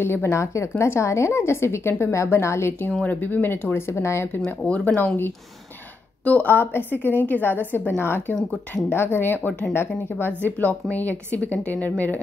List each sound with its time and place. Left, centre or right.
0.0 s a woman's voice: left
0.3 s a woman's voice: left
3.1 s a woman's voice: left
3.8 s a woman's voice: left
4.5 s a woman's voice: left
6.5 s a woman's voice: left